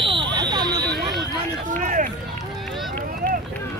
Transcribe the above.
I thought number one was running through us.